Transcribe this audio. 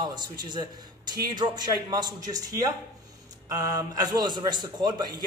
Which is a teardrop shaped muscle just here, as well as the rest of the quad, but you get